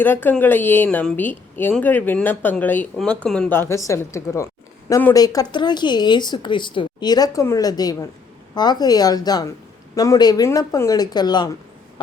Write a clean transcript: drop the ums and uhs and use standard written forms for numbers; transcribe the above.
இரக்கங்களையே நம்பி எங்கள் விண்ணப்பங்களை உமக்கு முன்பாக செலுத்துகிறோம். நம்முடைய கர்த்தராகிய இயேசு கிறிஸ்து இரக்கமுள்ள தேவன். ஆகையால் தான் நம்முடைய விண்ணப்பங்களுக்கெல்லாம்